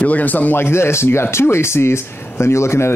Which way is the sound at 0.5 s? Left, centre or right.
Left.